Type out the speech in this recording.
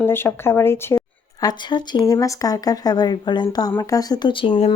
সব খাবারই ছিল। আচ্ছা, চিংড়ি মাছ কার কার ফেভারিট বলেন তো? আমার কাছে তো চিংড়ি।